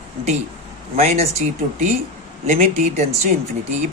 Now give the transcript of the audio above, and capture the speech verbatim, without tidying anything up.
T, minus t to t, limit t tends to infinity.